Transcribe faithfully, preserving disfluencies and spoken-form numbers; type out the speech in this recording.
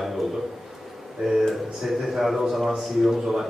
Oldu. E, S T F A'da o zaman C E O'muz olan